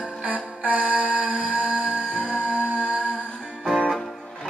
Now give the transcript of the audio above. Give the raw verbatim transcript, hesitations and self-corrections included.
Ah, ah.